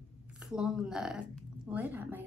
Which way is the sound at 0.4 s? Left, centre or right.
Centre.